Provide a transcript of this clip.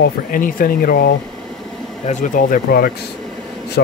For any thinning at all, as with all their products. So.